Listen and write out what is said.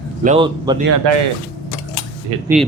แล้ววันนี้ได้ เห็นพี่